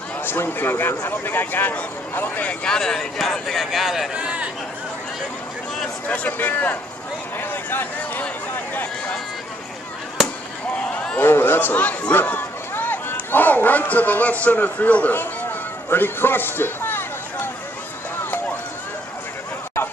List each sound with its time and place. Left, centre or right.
0.2 s speech: left
2.6 s speech: centre
4.1 s a man's voice: centre
6.0 s speech: left
7.3 s a sound: left
10.7 s a sound: left
11.1 s speech: left
15.9 s a sound: left
18.1 s music: left